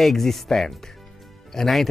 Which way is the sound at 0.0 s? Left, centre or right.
Centre.